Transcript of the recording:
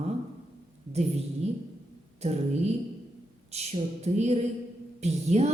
Дві, три, чотири, п'ять.